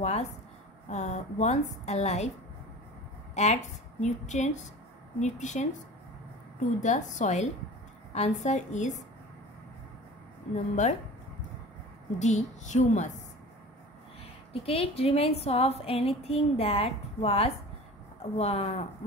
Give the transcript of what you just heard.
Was once alive adds nutrients to the soil. Answer is number D, humus. Decayed remains of anything that was